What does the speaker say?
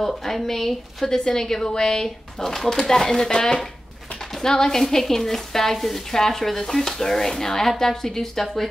I may put this in a giveaway. So we'll put that in the bag. It's not like I'm taking this bag to the trash or the thrift store right now. I have to actually do stuff with